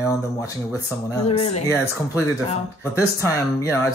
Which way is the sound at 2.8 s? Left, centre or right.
Centre.